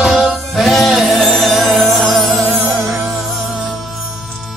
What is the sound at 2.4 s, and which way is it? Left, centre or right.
Music, right.